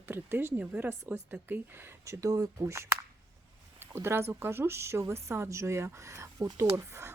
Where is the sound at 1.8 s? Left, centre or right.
Right.